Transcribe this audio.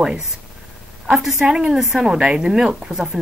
Boys. After standing in the sun all day, the milk was often